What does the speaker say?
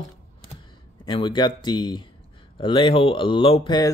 And we got the Alejo Lopez.